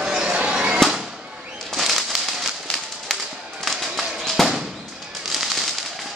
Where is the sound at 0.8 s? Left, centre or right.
Centre.